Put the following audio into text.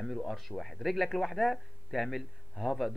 Arch واحد. رجلك لوحدها تعمل half.